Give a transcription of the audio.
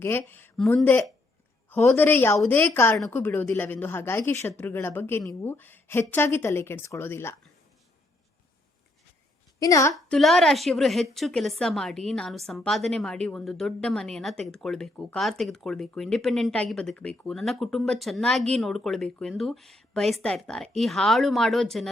ಮುಂದೆ ಹೋದರೆ ಯಾವುದೇ ಕಾರಣಕ್ಕೂ ಬಿಡೋದಿಲ್ಲವೆಂದು. ಹಾಗಾಗಿ ಶತ್ರುಗಳ ಬಗ್ಗೆ ನೀವು ಹೆಚ್ಚಾಗಿ ತಲೆ ಕೆಡಿಸ್ಕೊಳ್ಳೋದಿಲ್ಲ. ಇನ್ನು ತುಲಾರಾಶಿಯವರು ಹೆಚ್ಚು ಕೆಲಸ ಮಾಡಿ, ನಾನು ಸಂಪಾದನೆ ಮಾಡಿ ಒಂದು ದೊಡ್ಡ ಮನೆಯನ್ನ ತೆಗೆದುಕೊಳ್ಬೇಕು, ಕಾರ್ ತೆಗೆದುಕೊಳ್ಬೇಕು, ಇಂಡಿಪೆಂಡೆಂಟ್ ಆಗಿ ಬದುಕಬೇಕು, ನನ್ನ ಕುಟುಂಬ ಚೆನ್ನಾಗಿ ನೋಡ್ಕೊಳ್ಬೇಕು ಎಂದು ಬಯಸ್ತಾ ಇರ್ತಾರೆ. ಈ ಹಾಳು ಮಾಡೋ ಜನರ.